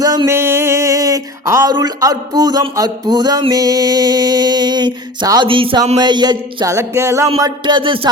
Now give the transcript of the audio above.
அருள் அற்புதம் அற்புதமே. சாதி சமய சலக்கலமற்றது.